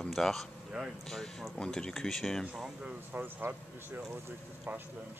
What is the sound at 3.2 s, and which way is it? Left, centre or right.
Speech, right.